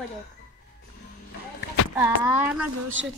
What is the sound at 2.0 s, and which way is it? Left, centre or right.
Speech, centre.